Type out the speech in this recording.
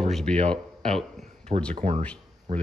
Will be out towards the corners.